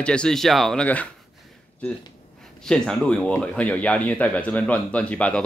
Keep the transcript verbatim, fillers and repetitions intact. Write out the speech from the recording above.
解释一下哦，那个就是现场录影，我很很有压力，因为代表这边乱乱七八糟。